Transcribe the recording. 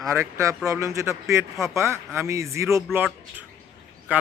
আরেকটা প্রবলেম যেটা পেট ফাঁপা, আমি জিরো ব্লট।